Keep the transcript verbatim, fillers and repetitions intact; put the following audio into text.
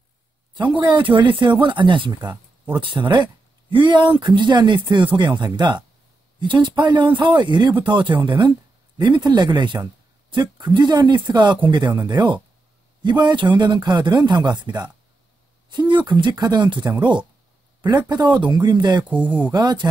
전국의 duelist 여러분 안녕하십니까? 오로치 채널의 유의한 금지 제한 리스트 소개 영상입니다. 이천십팔 년 사월 일 일부터 적용되는 Limit Regulation, 즉 금지 제한 리스트가 공개되었는데요. 이번에 적용되는 카드들은 다음과 같습니다. 신규 금지 카드는 두 장으로 블랙페더 논그림자의 고후가 제한